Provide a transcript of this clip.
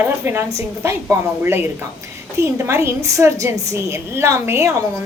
Terror ஃபினான்சிங்க்கு தான் இப்போ அவன் உள்ளே இருக்கான். இந்த மாதிரி இன்சர்ஜென்சி எல்லாமே அவன்.